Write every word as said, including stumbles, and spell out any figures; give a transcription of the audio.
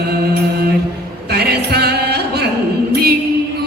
തരസ വന്നിങ്ങു.